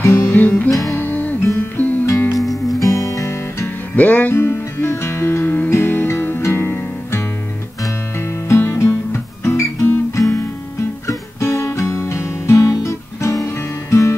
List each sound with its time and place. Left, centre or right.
0.0 s music: left
0.7 s music: left
0.9 s music: left
2.3 s music: centre
2.8 s guitar: left
3.6 s music: left
4.4 s music: left
12.7 s guitar: left